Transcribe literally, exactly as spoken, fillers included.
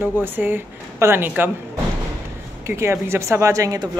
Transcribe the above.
लोगों से पता नहीं कब, क्योंकि अभी जब सब आ जाएंगे तो।